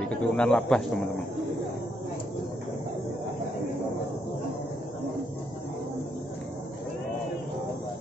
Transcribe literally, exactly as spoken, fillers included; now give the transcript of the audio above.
Keturunan labas teman-teman.